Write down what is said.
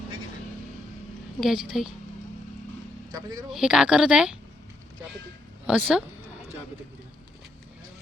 घ्यायची ताई. हे का करत आहे असं?